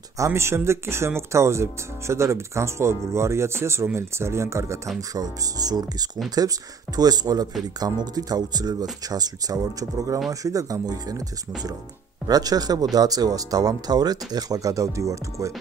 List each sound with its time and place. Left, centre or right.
0.2 s speech: right
5.1 s speech: right
12.3 s speech: right